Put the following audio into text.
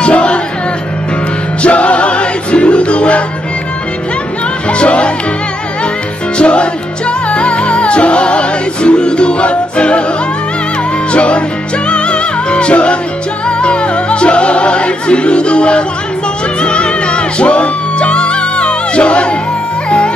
Joy, joy to the world. Joy, joy, joy to the world. Joy, joy, joy to the world. One more time now. Joy, joy.